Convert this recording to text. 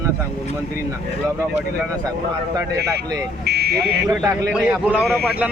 सांगून, मंत्रींना, गुलाबराव पाटीलांना सांगून आत्ता ते टाकले, ते बी पुरे टाकले नाही. गुलाबराव पाटलांना.